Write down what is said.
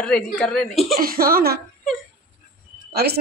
रहे जी, कर रहे नहीं। हाँ ना। अब इसमें।